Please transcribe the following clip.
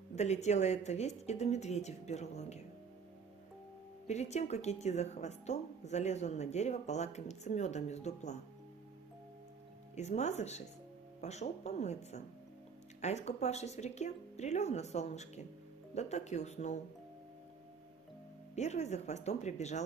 Долетела эта весть и до медведя в берлоге. Перед тем, как идти за хвостом, залез он на дерево полакомиться медом из дупла. Измазавшись, пошел помыться, а искупавшись в реке, прилег на солнышке, да так и уснул. Первой за хвостом прибежала.